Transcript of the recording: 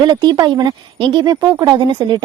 இதுல தீபா இவனை எங்கேயுமே போக கூடாதுன்னு சொல்லிட்டு.